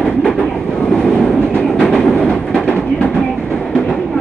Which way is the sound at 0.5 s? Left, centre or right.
Centre.